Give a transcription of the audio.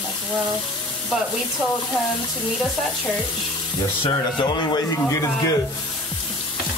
As well. But we told him to meet us at church. Yes, sir. That's the only way he can get his gift.